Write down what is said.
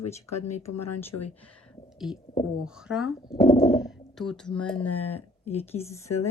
Чи кадмій помаранчевий і охра. Тут в мене якісь зелені.